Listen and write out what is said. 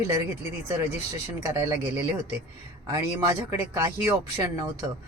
Wheeler घेतली, तिचं registration करायला गेलेले होते आणि माझ्याकडे काही ऑप्शन नव्हतं.